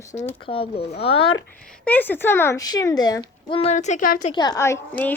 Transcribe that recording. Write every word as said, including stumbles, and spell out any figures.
Kablolar. Neyse, tamam, şimdi bunları teker teker, ay ne.